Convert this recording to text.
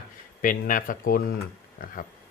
เป็นนามสกุลนะครับ